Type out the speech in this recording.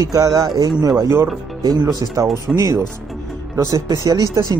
Ubicada en Nueva York, en los Estados Unidos. Los especialistas